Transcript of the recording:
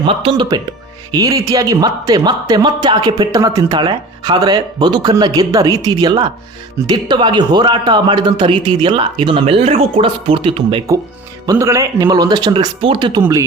ಮತ್ತೊಂದು ಪೆಟ್ಟು. ಈ ರೀತಿಯಾಗಿ ಮತ್ತೆ ಮತ್ತೆ ಮತ್ತೆ ಆಕೆ ಪೆಟ್ಟನ್ನ ತಿಂತಾಳೆ. ಆದರೆ ಬದುಕನ್ನ ಗೆದ್ದ ರೀತಿ ಇದೆಯಲ್ಲ, ದಿಟ್ಟವಾಗಿ ಹೋರಾಟ ಮಾಡಿದಂಥ ರೀತಿ ಇದೆಯಲ್ಲ, ಇದು ನಮ್ಮೆಲ್ಲರಿಗೂ ಕೂಡ ಸ್ಫೂರ್ತಿ ತುಂಬಬೇಕು. ಬಂಧುಗಳೇ, ನಿಮ್ಮಲ್ಲಿ ಒಂದಷ್ಟು ಜನರಿಗೆ ಸ್ಫೂರ್ತಿ ತುಂಬಲಿ.